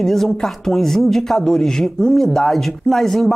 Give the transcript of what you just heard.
Utilizam cartões indicadores de umidade nas embalagens.